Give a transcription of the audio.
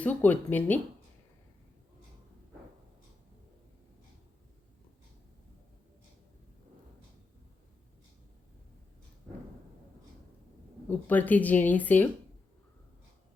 કોથમીરની. ઉપરથી ઝીણી સેવ.